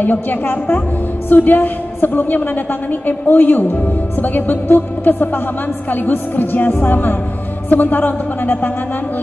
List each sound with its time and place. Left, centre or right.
0.0 s a woman's voice: left